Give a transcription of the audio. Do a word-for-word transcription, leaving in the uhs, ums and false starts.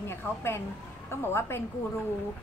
เนี่ยเขาเป็นต้องบอกว่าเป็นกูรู